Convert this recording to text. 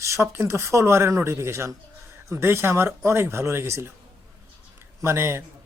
সব কিন্তু ফলোয়ারের নোটিফিকেশন। দেখে আমার অনেক ভালো লেগেছিল। মানে।